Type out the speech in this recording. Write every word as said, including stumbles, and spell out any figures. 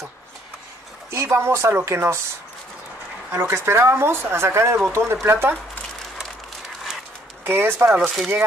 Y vamos a lo que nos, a lo que esperábamos, a sacar el botón de plata, que es para los que llegan.